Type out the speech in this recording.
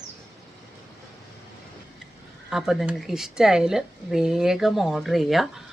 അപ്പോൾ നിങ്ങൾക്ക് ഇഷ്ടമായാൽ വേഗം ഓർഡർ ചെയ്യുക.